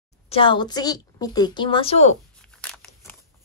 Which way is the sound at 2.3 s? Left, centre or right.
Centre.